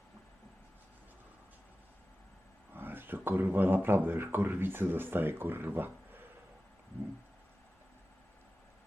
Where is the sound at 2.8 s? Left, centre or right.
Right.